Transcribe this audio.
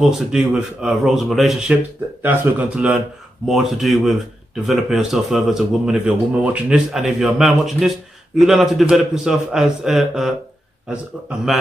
Course to do with roles and relationships. That's where we're going to learn more to do with developing yourself further as a woman, if you're a woman watching this, and if you're a man watching this, you learn how to develop yourself as a man.